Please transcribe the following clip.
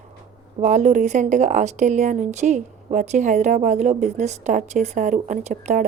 వాళ్ళు రీసెంట్ గా ఆస్ట్రేలియా నుంచి వచ్చి హైదరాబాదులో బిజినెస్ స్టార్ట్ చేశారు అని చెప్తాడు.